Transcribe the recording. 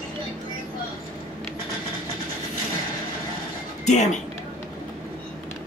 Damn it!